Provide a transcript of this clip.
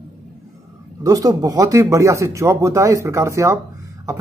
दोस्तों बहुत ही बढ़िया से चॉप होता है। इस प्रकार से आप।